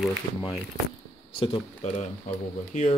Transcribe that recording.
Work with my setup that I have over here.